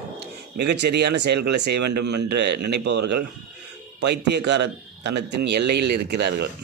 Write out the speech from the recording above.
மிகச்சரியான செயல்களை செய்ய வேண்டும் என்று நினைப்பவர்கள் பைத்தியக்காரத்தனத்தின் எல்லையில் இருக்கிறார்கள்.